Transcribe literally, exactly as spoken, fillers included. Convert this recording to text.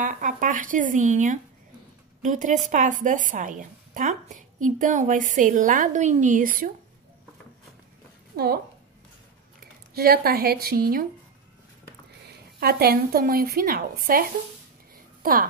A partezinha do trespasse da saia, tá? Então, vai ser lá do início, ó, já tá retinho, até no tamanho final, certo? Tá.